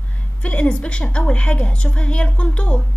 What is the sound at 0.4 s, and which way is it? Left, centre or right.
A woman's voice, left.